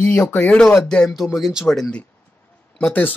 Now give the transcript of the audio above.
ఈ యొక్క 7వ అధ్యాయంతో ముగించబడింది మత్తయి.